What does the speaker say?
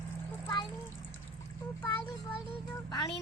પાણી. પાણી.